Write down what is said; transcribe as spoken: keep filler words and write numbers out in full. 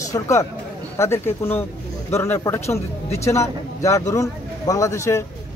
সরকার তাদেরকে কোনো ধরনের প্রোটেকশন দিচ্ছে না, যার দরুন বাংলাদেশে।